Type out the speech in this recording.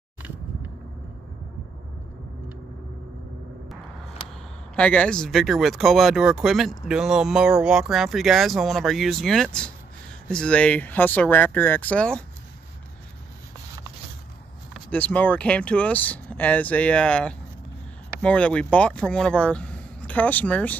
Hi guys, this is Victor with Kolb Outdoor Equipment, doing a little mower walk around for you guys on one of our used units. This is a Hustler Raptor XL. This mower came to us as a mower that we bought from one of our customers.